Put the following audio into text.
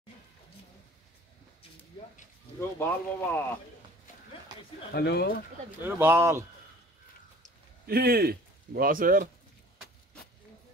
यो ভাল बाबा। हेलो। ए ভাল। की बुढ़ा सर।